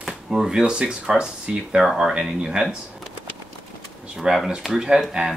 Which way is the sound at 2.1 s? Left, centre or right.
Centre.